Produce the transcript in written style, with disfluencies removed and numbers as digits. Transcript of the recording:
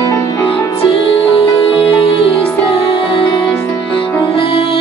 Jesus.